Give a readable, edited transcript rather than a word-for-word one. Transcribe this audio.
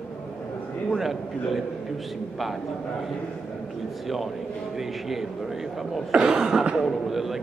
Una delle più simpatiche intuizioni che i greci ebbero è il famoso apologo della